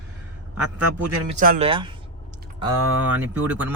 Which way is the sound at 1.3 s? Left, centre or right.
Right.